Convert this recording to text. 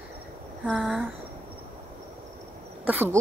Да, футбол.